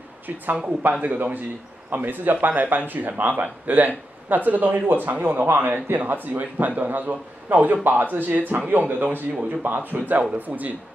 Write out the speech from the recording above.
去仓库搬这个东西啊，每次要搬来搬去很麻烦，对不对？那这个东西如果常用的话呢，电脑它自己会去判断，他说，那我就把这些常用的东西，我就把它存在我的附近。